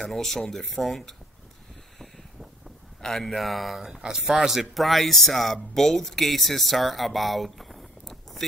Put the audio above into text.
and also on the front. And as far as the price, both cases are about